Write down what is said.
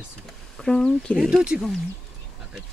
クラウンキリ。どっちが。